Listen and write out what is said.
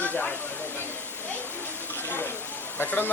ఎక్కడ?